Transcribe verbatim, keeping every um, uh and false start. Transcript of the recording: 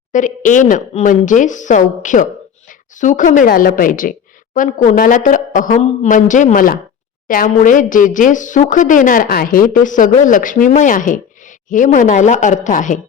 तर एन म्हणजे सौख्य, सुख मिळालं पाहिजे. पण कोणाला? तर अहम म्हणजे मला. त्यामुळे जे जे सुख देणार आहे ते सगळं लक्ष्मीमय आहे हे म्हणायला अर्थ आहे.